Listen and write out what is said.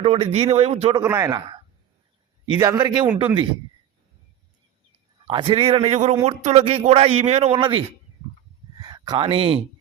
దీని వైపు చూడకు నాయన, ఇది అందరికీ ఉంటుంది. అశరీర నిజగురుమూర్తులకి కూడా ఈ మేను ఉన్నది. కానీ